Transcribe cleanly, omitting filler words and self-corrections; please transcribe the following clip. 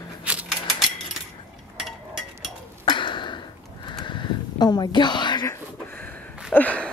Oh my god.